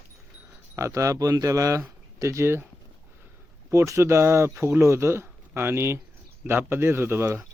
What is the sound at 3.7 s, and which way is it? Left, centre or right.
Speech, right.